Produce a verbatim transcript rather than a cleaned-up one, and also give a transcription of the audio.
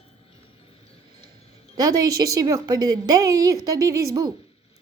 Надо ще сімьох побідити. Де я їх тобі візьму?